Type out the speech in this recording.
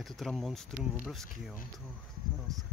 Je to teda monstrum obrovský, jo, to zase.